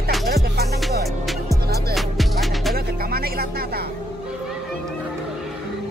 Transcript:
Tah, pantangkeun. Pantangkeun ka mana ilatna tah?